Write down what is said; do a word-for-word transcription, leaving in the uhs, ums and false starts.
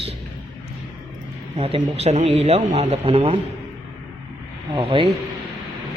Natin buksan ang ilaw, maaga pa naman. Okay.